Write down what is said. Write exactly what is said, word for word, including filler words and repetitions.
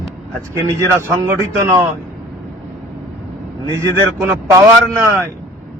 আজকে নিজেরা সংগঠিত নয়, নিজেদের কোনো পাওয়ার নাই।